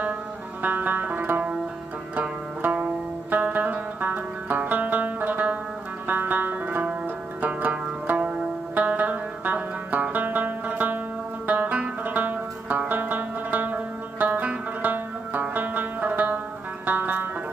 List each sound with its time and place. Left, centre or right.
0.6 s music: right
7.4 s zither: right
11.4 s music: right